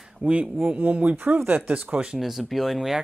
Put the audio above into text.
When we prove that this quotient is abelian, we